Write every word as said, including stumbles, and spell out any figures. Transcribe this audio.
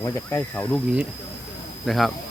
มาจากใต้เขาลูกนี้ นะครับ